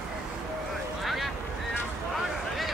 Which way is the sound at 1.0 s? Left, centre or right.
Centre.